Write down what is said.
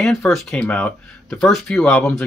Band first came out, the first few albums,